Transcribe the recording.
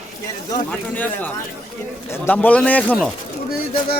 দাম বলে নাই এখনো?